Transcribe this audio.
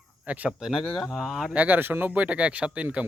এক সপ্তাহে না কাকা? আর 1190 টাকা এক সপ্তাহে ইনকাম।